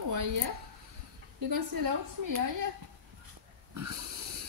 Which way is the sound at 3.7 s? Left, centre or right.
Right.